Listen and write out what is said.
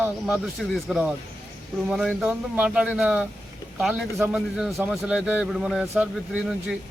మా దృష్టికి తీసుకురావాలి. ఇప్పుడు మనం ఇంతకుముందు మాట్లాడిన కాలనీకి సంబంధించిన సమస్యలు అయితే ఇప్పుడు మనం SRP 3 నుంచి